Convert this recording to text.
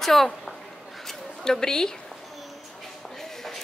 Co? Dobrý?